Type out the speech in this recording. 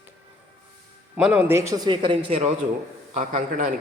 మనం దీక్ష స్వీకరించే రోజు ఆ కంకణానికి.